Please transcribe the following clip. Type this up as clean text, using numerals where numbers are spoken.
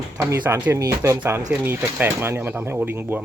ถ้ามีสารเคมีเติมสารเคมีแปลกๆมาเนี่ยมันทำให้โอริงบวม